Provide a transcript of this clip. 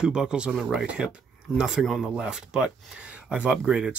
Two buckles on the right hip, nothing on the left, but I've upgraded.